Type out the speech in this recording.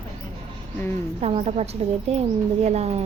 టమాటా పచ్చడికి అయితే ముందుగా ఇలా.